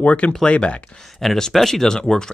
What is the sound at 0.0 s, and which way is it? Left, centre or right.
Speech, left.